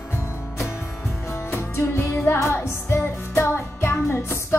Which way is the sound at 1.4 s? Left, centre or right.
Left.